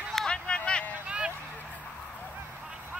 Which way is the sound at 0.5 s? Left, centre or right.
Centre.